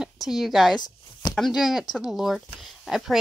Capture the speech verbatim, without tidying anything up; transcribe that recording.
To you guys. I'm doing it to the Lord. I pray.